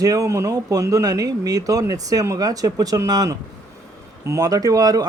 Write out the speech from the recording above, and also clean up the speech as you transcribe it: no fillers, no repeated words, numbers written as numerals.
జీవమును పొందునని మీతో నిశ్చయముగా చెప్పుచున్నాను. మొదటివారు.